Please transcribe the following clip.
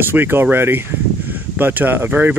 This week already, but a very,